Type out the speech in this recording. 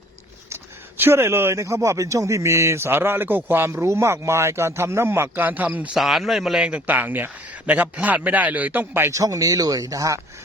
เชื่อได้เลยนะครับว่าเป็นช่องที่มีสาระและก็ความรู้มากมาย การทำน้ำหมักการทำสารไล่แมลงต่างๆเนี่ยนะครับพลาดไม่ได้เลยต้องไปช่องนี้เลยนะฮะ